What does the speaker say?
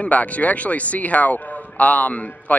Box, you actually see how